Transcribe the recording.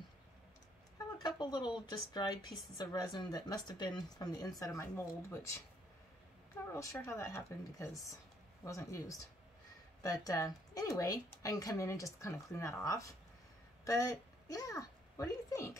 I have a couple little just dried pieces of resin that must have been from the inside of my mold, which I'm not real sure how that happened because it wasn't used. But anyway, I can come in and just kind of clean that off. But yeah, what do you think?